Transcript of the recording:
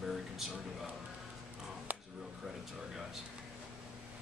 Very concerned about is a real credit to our guys.